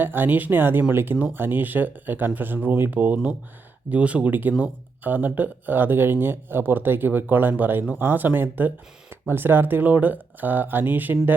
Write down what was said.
അനീഷിനെ ആദ്യം വിളിക്കുന്നു. അനീഷ് കൺഫെഷൻ റൂമിൽ പോകുന്നു, ജ്യൂസ് കുടിക്കുന്നു. എന്നിട്ട് അത് കഴിഞ്ഞ് പുറത്തേക്ക് പൊയ്ക്കോളാൻ പറയുന്നു. ആ സമയത്ത് മത്സരാർത്ഥികളോട് അനീഷിന്റെ.